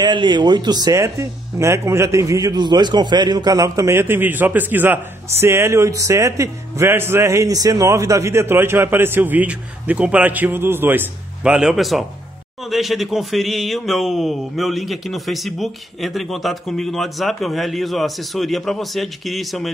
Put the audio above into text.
CL87, né? Como já tem vídeo dos dois, confere no canal que também já tem vídeo. Só pesquisar CL87 versus RNC9 da Detroit, vai aparecer o vídeo de comparativo dos dois. Valeu, pessoal. Não deixa de conferir aí o meu link aqui no Facebook. Entre em contato comigo no WhatsApp, eu realizo a assessoria para você adquirir seu melhor.